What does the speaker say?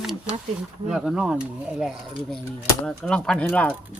มาเป็น แล้วก็นอนไอ้แหละอยู่ในนี้แล้วกำลังพันเห็นลาก